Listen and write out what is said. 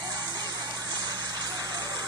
(no speech)